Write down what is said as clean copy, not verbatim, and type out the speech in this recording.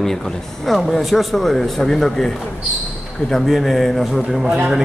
Miércoles. No, muy ansioso, sabiendo que también nosotros tenemos un gran